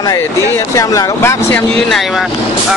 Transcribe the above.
Này tí em xem là các bác xem như thế này mà.